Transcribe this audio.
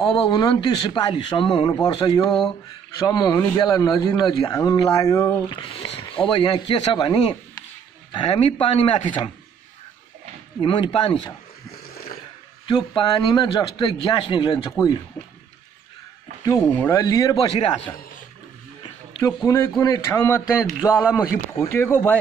अब 29 पालिसम्म हुनुपर्छ। यो सम्म हुने बेला नजिक नजिक आउन लाग्यो। अब यहाँ के छ भने हामी पानीमाथि छौँ, यो मुनि पानी छ, त्यो पानीमा जस्तै ग्यास निक्लिन्छ कोइलो, त्यो घुँडा लिएर बसिरहेछ। त्यो कुनै कुनै ठाउँमा त्यहाँ ज्वालामुखी फुटेको भए।